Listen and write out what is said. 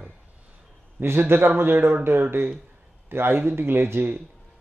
నిషిద్ధ కర్మ చేయడం అంటే ఏమిటి? 5ంటికి లేచి